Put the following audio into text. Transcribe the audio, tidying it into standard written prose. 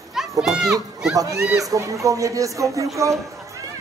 Chłopaki, chłopaki, niebieską piłką, niebieską piłką.